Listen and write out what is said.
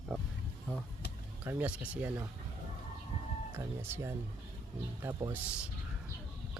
Oh, kamyas kasi yan, oh. Kamyas yan. Tapos,